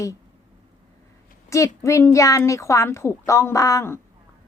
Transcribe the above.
จิตวิญญาณในความถูกต้องบ้าง